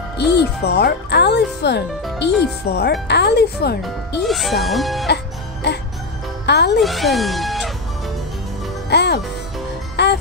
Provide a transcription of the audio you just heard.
E for elephant, E for elephant, E sound, elephant. F. F.